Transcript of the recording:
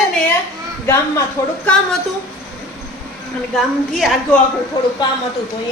ને ગામમાં થોડુંક કામ હતું અને ગામથી આગું આગું થોડુંક કામ હતું તો.